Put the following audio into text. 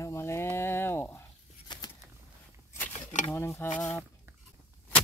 มาแล้ว อีกหน่อหนึ่งครับ